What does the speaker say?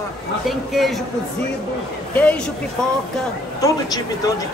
Tem queijo cozido, queijo pipoca. Todo tipo então de